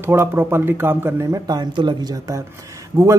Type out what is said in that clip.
थोड़ा प्रॉपरली काम करने में टाइम तो लग ही जाता है। गूगल।